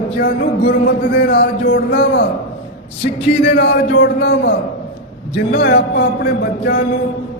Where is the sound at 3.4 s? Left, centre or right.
Left.